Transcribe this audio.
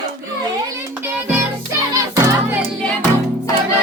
വേലിന്റെ ദർശന സാഫല്യമോ.